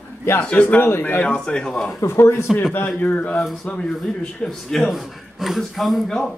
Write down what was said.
Yeah, it really. Me, I'll say hello. It worries me about your some of your leadership skills. They just come and go.